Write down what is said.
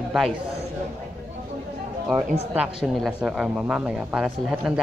Advice or instruction nila, sir or mamamaya para sa lahat ng